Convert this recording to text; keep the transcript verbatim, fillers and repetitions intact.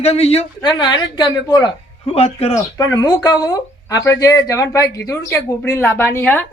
ગમી ગયો? ના ના, આને જ ગમે, બોલો. શું વાત કરો? પણ હું કહું, આપણે જે જવાનભાઈ કીધું ને કે ગોબરી લાવવાની હા.